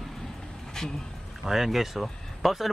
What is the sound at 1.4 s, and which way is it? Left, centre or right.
Speech, centre.